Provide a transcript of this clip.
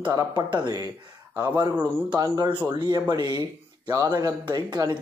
தரப்பட்டது. அவர்களும் தாங்கள் சொல்லியபடி ஜாதகத்தை கணித்து.